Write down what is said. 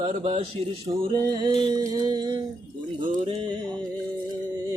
বাঁশির সুরে বন্ধুরে।